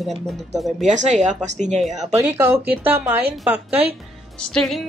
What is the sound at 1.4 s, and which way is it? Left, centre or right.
Speech, right.